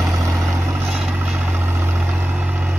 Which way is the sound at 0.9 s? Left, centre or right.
Centre.